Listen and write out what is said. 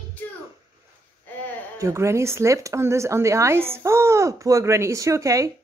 Your granny slipped on the ice? Yes. Oh, poor granny. Is she okay?